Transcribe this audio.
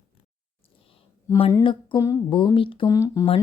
மண்ணுக்கும் பூமிக்கும் மண்.